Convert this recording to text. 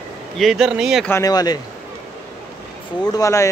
ये इधर नहीं है खाने वाले, फूड वाला।